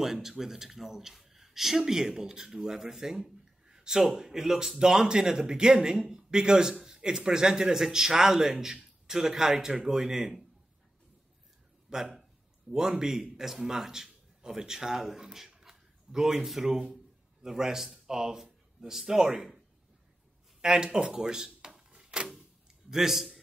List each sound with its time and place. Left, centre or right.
0.0 s a man's voice: centre
11.9 s a man's voice: centre
20.6 s a man's voice: centre
21.5 s drawer open or close: centre
22.8 s a man's voice: centre